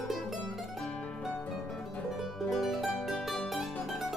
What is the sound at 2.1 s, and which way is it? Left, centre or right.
Music, centre.